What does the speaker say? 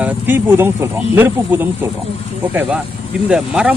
தீ பூதம் சொல்றோம், நெருப்பு பூதம் சொல்றோம். ஓகேவா? இந்த மரம்.